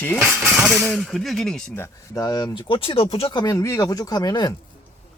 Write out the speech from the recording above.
아래는 그릴 기능이 있습니다. 그 다음 이제 꼬치도 부족하면, 위가 부족하면은.